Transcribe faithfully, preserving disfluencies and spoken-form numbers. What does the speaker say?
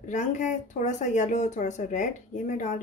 रंग है, थोड़ा सा येलो, थोड़ा सा रेड, ये मैं डाल।